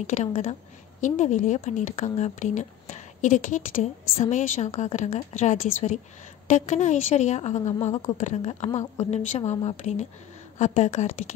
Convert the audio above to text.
நினைக்கிறவங்க தான் இந்த வேலையை பண்ணியிருக்காங்க அப்படின்னு. இதை கேட்டுட்டு செமைய ஷாக் ஆகுறாங்க ராஜேஸ்வரி. டக்குன்னு ஐஸ்வர்யா அவங்க அம்மாவை கூப்பிட்றாங்க. அம்மா ஒரு நிமிஷம் வாமா அப்படின்னு. அப்போ கார்த்திகே.